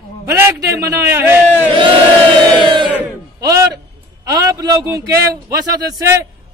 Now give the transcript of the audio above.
Black day मनाया है और आप लोगों के वसातत से।